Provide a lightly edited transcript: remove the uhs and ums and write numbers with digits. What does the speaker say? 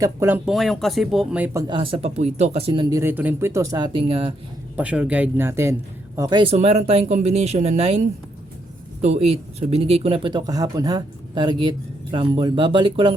Recap ko lang po ngayon kasi po may pag-asa pa po ito kasi nandirito rin po ito sa ating pa-sure guide natin. Okay, so meron tayong combination na 9 2 8. So binigay ko na po ito kahapon ha. Target rumble. Babalik ko lang.